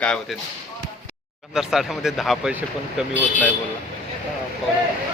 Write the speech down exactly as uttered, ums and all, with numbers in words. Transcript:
काय होते. दुकानदार साड्यामध्ये दहा पैसे पण कमी होत नाही बोलला.